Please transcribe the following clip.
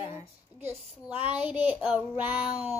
You just slide it around.